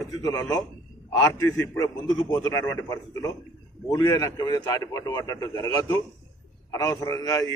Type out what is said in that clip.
పరిస్థితులలో ఆర్టీసీ ఇప్పుడే ముందుకు పోతున్నటువంటి పరిస్థితుల్లో మూలిగే నక్క మీద తాటిపండు పడ్డట్టు జరగద్దు. అనవసరంగా ఈ